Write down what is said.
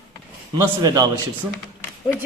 Nasıl vedalaşırsın?